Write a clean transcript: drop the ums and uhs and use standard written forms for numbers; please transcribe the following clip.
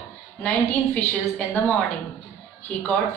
19 fishes in the morning. He caught